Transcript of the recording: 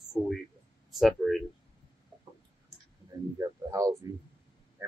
Fully separated. And then you got the housing.